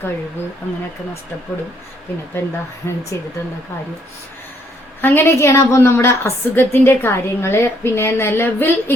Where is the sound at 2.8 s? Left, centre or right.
Left.